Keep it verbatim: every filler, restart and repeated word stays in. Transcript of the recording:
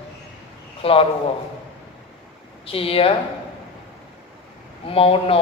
ក្លរួជា mono។